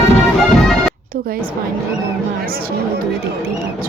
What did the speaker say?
তো guys, finally বড়মা আসছে, ওই দূরে দেখতেই পাচ্ছ।